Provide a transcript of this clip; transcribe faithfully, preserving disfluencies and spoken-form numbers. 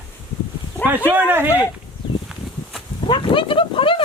કશું નહીં. રખડી કીધું ફરી.